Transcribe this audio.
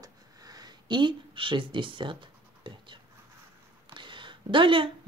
и 65. Далее